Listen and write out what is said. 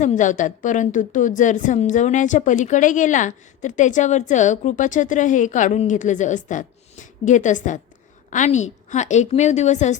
समजावतात, परंतु तो जर समजवण्याच्या पलीकडे गेला तर त्याच्यावरचं कृपाछत्र हे काढून घेत असतात. आणि हा एकमेव दिवस असतो.